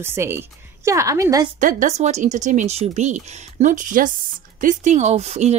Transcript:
Say. Yeah, I mean, that's what entertainment should be. Not just this thing of.